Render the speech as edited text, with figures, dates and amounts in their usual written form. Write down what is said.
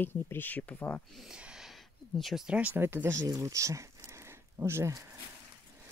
Их не прищипывала. Ничего страшного, это даже и лучше. Уже.